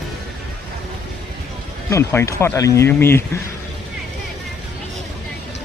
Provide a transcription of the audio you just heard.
นู่นหอยทอดอะไรอย่างงี้ก็มี